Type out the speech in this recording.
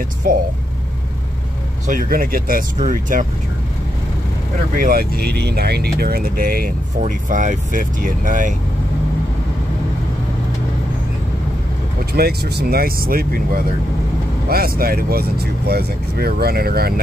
It's fall, so you're going to get that screwy temperature. It'll be like 80, 90 during the day and 45, 50 at night, which makes for some nice sleeping weather. Last night it wasn't too pleasant because we were running around.